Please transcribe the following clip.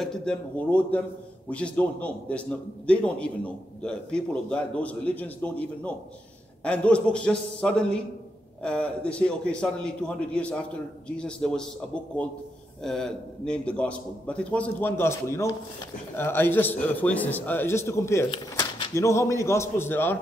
Them, who wrote them, we just don't know. They don't even know. The people of those religions don't even know. And those books just suddenly, they say, okay, suddenly 200 years after Jesus, there was a book called, named the Gospel. But it wasn't one Gospel, you know. I just, for instance, just to compare, you know how many Gospels there are?